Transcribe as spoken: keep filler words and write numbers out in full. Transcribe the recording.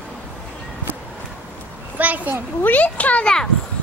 우리처럼.